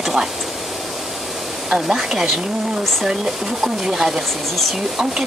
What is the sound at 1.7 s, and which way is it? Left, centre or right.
Speech, centre.